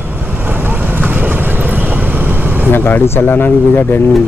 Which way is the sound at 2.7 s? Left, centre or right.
Left.